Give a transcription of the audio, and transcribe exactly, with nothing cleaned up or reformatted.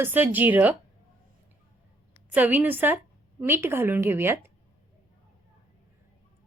थोडंसं जिरं, चवीनुसार मीठ घालून घेऊयात.